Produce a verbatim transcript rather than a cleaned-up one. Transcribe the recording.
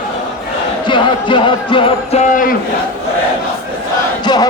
জিহাদ, জিহাদ, জিহাদ চাই। জিহাদ।